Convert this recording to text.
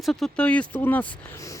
Co to jest u nas?